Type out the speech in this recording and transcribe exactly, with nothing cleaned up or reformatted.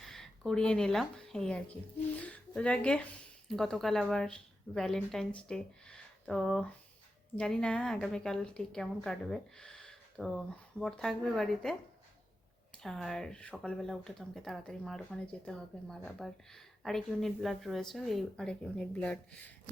করিয়ে নিলাম, এই আর কি। তো যাকে গতকাল আবার ভ্যালেন্টাইন্স ডে, তো জানি না আগামীকাল ঠিক কেমন কাটবে। তো বর থাকবে বাড়িতে, আর সকালবেলা উঠে তো আমাকে তাড়াতাড়ি মার ওখানে যেতে হবে। মার আবার আরেক ইউনিট ব্লাড রয়েছে, এই আরেক ইউনিট ব্লাড।